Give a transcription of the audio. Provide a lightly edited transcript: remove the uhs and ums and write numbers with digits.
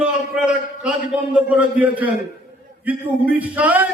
আপনারা কাজ বন্ধ করে দিয়েছেন, কিন্তু উড়িষ্যায়।